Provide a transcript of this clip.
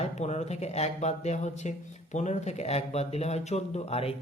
15 থেকে 1 বাদ দেওয়া হচ্ছে, 15 থেকে 1 বাদ দিলে হয় 14, আর এই